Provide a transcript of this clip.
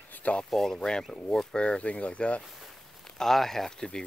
stop all the rampant warfare, things like that, I have to be